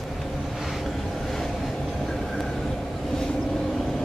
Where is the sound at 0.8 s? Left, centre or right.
Centre.